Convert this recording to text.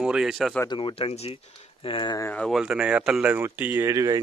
100, AsiaSat 105, അതുപോലെ തന്നെ എയർടെലിന്റെ 107 കഴിഞ്ഞ്.